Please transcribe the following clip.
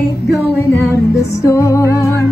Going out in the storm.